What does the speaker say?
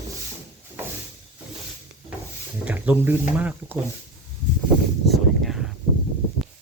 บรรยากาศร่มรื่นมากทุกคน สวยงาม